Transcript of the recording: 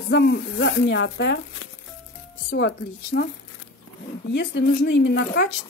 Замятая. Все отлично. Если нужны именно качественные,